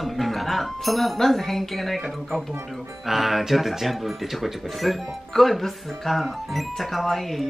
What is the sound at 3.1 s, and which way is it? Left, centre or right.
Speech, centre.